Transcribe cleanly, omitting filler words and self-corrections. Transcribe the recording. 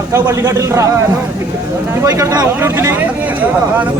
പള്ളിക്കാട്ടിൽ പോയി കിടക്കണ.